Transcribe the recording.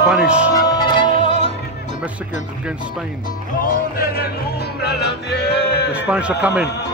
Spanish. The Mexicans against Spain. The Spanish are coming.